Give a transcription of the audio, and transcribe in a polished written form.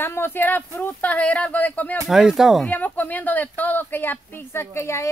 Si era frutas, era algo de comida. Ahí estaba. Vivíamos comiendo de todo, que ya pizza, que ya.